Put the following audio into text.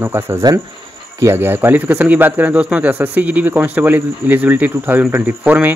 का सृजन किया गया है। क्वालिफिकेशन की बात करें दोस्तों तो SSC GD constable eligibility 2024 में।